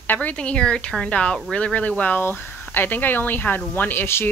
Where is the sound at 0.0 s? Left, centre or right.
Left.